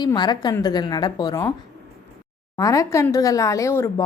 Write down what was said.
மரக்கன்றுகள் நட போகிறோம். மரக்கன்றுகளாலே ஒரு.